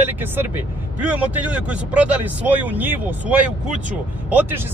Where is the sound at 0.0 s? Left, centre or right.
Centre.